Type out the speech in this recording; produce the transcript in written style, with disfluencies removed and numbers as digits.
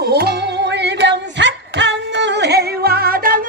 올병 사탕 해와당.